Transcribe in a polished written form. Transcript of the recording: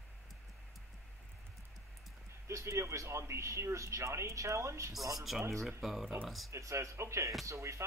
This video is on the Here's Johnny challenge. Das ist John the Ripper oder was? It says, okay, so we found